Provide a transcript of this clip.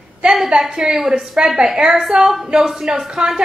Then the bacteria would have spread by aerosol, nose-to-nose contact,